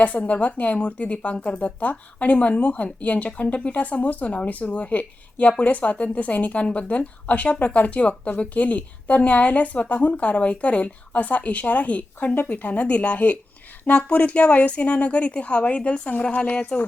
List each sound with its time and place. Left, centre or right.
0.0 s a woman's voice: left